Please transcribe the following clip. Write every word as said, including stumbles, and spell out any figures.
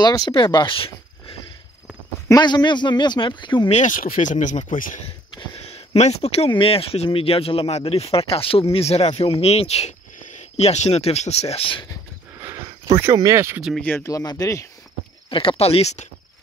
Salário super baixo. Mais ou menos na mesma época que o México fez a mesma coisa. Mas por que o México de Miguel de la Madrid fracassou miseravelmente e a China teve sucesso? Porque o México de Miguel de la Madrid era capitalista.